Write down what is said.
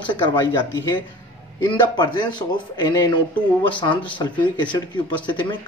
से करवाई जाती है। In the presence of NaNO2 व सांद्र सल्फ्यूरिक एसिड की उपस्थिति में।